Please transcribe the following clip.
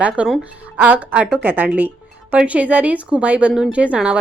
करून आग आटोक्यात आणली. पण शेजारीच खुमाई बंधूंचे जनावर.